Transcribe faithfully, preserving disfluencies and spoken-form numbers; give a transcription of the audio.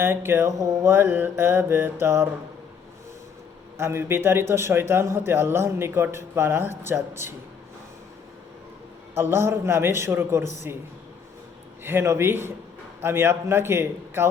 هو الأبتر। আমি বিতাড়িত শয়তান হতে আল্লাহর নিকট পানাহ চাচ্ছি। আল্লাহর নামে শুরু করছি। হে নবী, আমি আপনাকে।